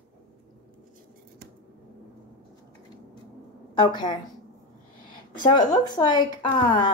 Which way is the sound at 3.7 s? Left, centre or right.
Centre.